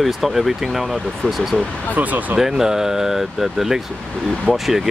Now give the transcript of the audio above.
We stop everything now, the fruits also. Fruits also. Then the legs, wash it again.